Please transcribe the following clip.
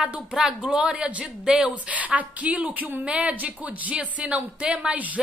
Para a glória de Deus. Aquilo que o médico disse não ter mais